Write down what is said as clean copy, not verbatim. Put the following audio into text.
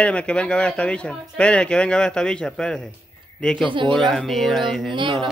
Espéreme que venga a ver esta bicha. Espérese que venga a ver esta bicha, espérese. Dije que oscuro, mira, dije, no.